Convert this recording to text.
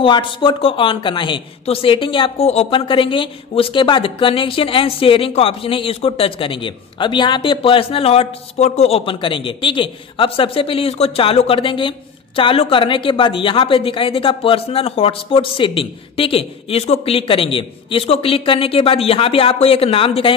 Hotspot को on करना है। तो सेटिंग ऐप को ओपन करेंगे, उसके बाद connection and sharing का ऑप्शन है, इसको टच करेंगे। अब यहाँ पे पर्सनल हॉटस्पॉट को ओपन करेंगे, ठीक है। अब सबसे पहले इसको चालू कर देंगे। चालू करने के बाद यहाँ पे दिखाई देगा personal hotspot setting, ठीक है, इसको क्लिक करेंगे। इसको क्लिक करने के बाद यहाँ पे आपको एक नाम दिखाई।